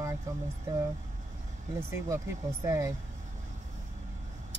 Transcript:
Like them and stuff. Let's see what people say.